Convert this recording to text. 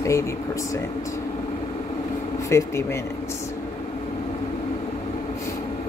80%, 50 minutes.